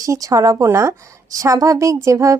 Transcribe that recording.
ছড়াবো না, স্বাভাবিক যেভাবে।